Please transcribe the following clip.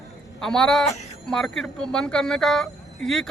हमारा मार्केट बंद करने का ये।